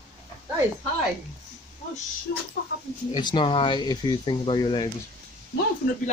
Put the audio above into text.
That is high. Oh shit, what the fuck happened to me? It's not high if you think about your lips. Mom's gonna be like.